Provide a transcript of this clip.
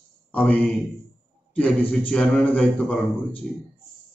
আমি টিআইডিসির চেয়ারম্যানের দায়িত্ব পালন করেছি।